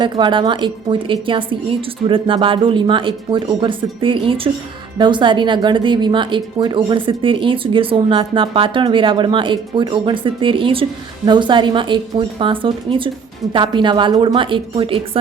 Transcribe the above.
તિલકવાડામાં 1.81 inch, સુરતના બારડોલીમાં 1.69 inch, નવસારીના ગણદેવીમાં 1.69 inch, Gir સોમનાથના Patan વેરાવળમાં 1.69 inch, નવસારીમાં 1.65 ઇંચ, તાપીના વાલોડમાં 1.61.